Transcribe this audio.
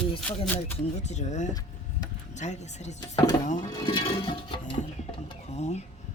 이 속에 넣을 김구지를 잘게 썰어주세요. 네, 넣고.